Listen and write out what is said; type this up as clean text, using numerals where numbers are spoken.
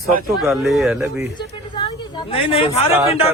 سب توں گل ایہہ ہے نا وی نہیں نہیں، سارے پنڈاں۔